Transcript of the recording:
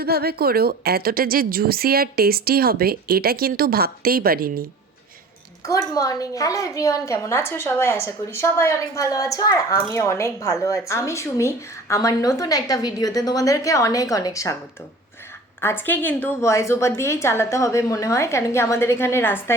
ভাবে করেও এতটা যে জুসি আর টেস্টি হবে এটা কিন্তু ভাবতেই পারিনি। Good morning, hello everyone, কেমন আছো সবাই? আশা করি সবাই অনেক ভালো আছো আর আমি অনেক ভালো আছি। আমি সুমি, আমার নতুন একটা ভিডিওতে তোমাদেরকে অনেক অনেক স্বাগত। আজকে কিন্তু ভয়েস ওভার দিয়েই চালাতে হবে মনে হয়, কেন কি আমাদের এখানে রাস্তায়।